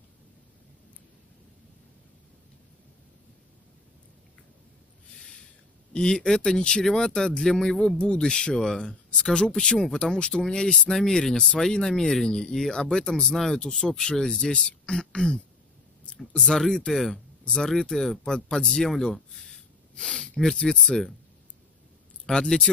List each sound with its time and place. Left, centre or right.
5.9 s speech: centre
16.9 s speech: centre
19.4 s snort: centre
20.3 s speech: centre
22.2 s speech: centre